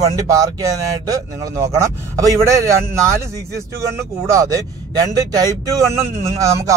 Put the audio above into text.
വണ്ടി പാർക്ക് ചെയ്യാനായിട്ട് നിങ്ങൾ നോക്കണം. അപ്പൊ ഇവിടെ 4 6S2 gun കൂടാതെ 2 ടൈപ്പ് 2 ഗണ്ണും നമുക്ക്.